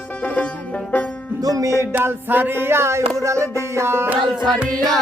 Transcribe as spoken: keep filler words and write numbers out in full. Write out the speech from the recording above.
তুমি ডাল সারিয়া উড়াল দিয়া, ডাল ছাড়িয়া।